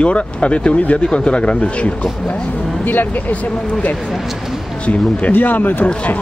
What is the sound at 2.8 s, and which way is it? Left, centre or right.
Speech, left.